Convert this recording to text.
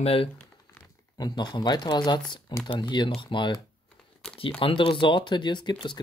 Und noch ein weiterer Satz und dann hier nochmal die andere Sorte, die es gibt. Es gibt